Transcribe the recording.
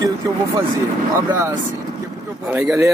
Que eu vou fazer. Um abraço, hein? Daqui a pouco eu volto. Fala aí, galera.